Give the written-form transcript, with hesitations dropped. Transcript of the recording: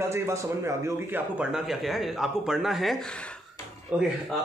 से ये बात समझ में आ गई होगी कि आपको पढ़ना क्या क्या है। आपको पढ़ना है, ओके।